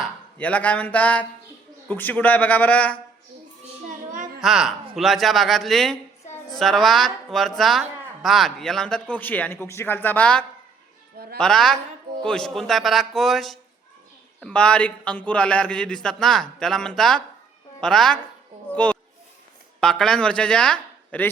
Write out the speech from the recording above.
याला काय म्हणतात? कुक्षी कुठं आहे बघा बरं. हा, फुलाच्या भागातली सर्वात वरचा भाग, याला म्हणतात कुक्षी. आणि कुक्षी खालचा भाग पराग कोश. कोणता आहे पराग कोश? बारीक अंकुर आल्यासारखे जे दिसतात ना, त्याला म्हणतात पराग कोश. पाकळ्यांवरच्या ज्या.